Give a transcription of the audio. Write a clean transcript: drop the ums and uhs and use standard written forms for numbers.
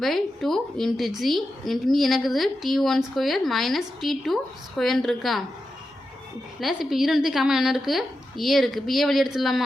By two into G into me எனக்குது T one square minus T two square இருக்கா? Plus இப்போ இரண்டு common என்ன இருக்குது? ஏ இருக்குது. இப்போ ஏ வெளியே எடுத்துடலாமா?